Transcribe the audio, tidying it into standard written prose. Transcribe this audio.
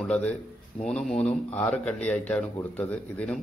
ഉള്ളത്. 3 3 6 കള്ളിയായിട്ടാണ് കൊടുത്തത്. ഇതിനും.